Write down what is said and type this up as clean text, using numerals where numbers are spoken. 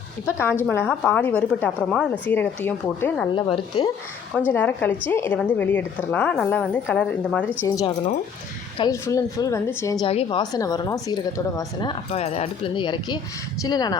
இப்போ காஞ்ச மிளகா பாதி வறுபட்ட அப்புறமா அதில் சீரகத்தையும் போட்டு நல்லா வறுத்து கொஞ்சம் நேரம் கழித்து இதை வந்து வெளியே எடுத்துடலாம். நல்லா வந்து கலர் இந்த மாதிரி சேஞ்ச் ஆகணும். Colour full and full வந்து சேஞ்ச் ஆகி வாசனை வரணும், சீரகத்தோட வாசனை. அப்போ அதை அடுப்புலேருந்து இறக்கி சில்லுனான.